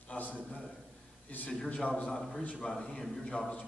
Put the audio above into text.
I said, no. He said, your job is not to preach about him. Your job is to